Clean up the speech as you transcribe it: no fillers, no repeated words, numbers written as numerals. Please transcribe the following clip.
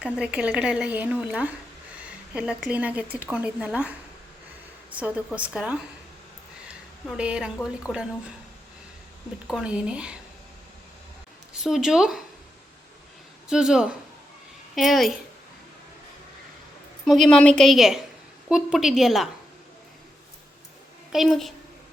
ಯಾಕಂದರೆ ಕೆಳಗಡೆ ಎಲ್ಲ ಏನೂ ಇಲ್ಲ, ಎಲ್ಲ ಕ್ಲೀನಾಗಿ ಎತ್ತಿಟ್ಕೊಂಡಿದ್ನಲ್ಲ, ಸೊ ಅದಕ್ಕೋಸ್ಕರ. ನೋಡಿ, ರಂಗೋಲಿ ಕೂಡ ಬಿಟ್ಕೊಂಡಿದ್ದೀನಿ. ಸೂಜು, ಜೂಜು, ಏಯ್, ಮುಗಿ ಮಾಮಿ ಕೈಗೆ. ಕೂತ್ಬಿಟ್ಟಿದ್ಯಲ್ಲ, ಕೈ ಮುಗಿ.